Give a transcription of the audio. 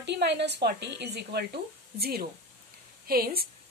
Minus 40 is equal to 0. Hence,